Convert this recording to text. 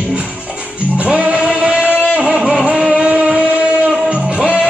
हो।